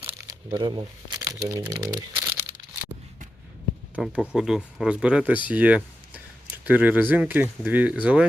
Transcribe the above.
Беремо, замінюємо їх. Там, по ходу розберетесь, є 4 резинки, дві зелені.